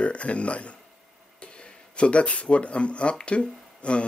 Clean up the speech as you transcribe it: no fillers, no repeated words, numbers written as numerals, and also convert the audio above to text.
And nylon. So that's what I'm up to.